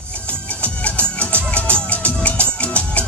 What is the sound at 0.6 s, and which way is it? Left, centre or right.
Music, left.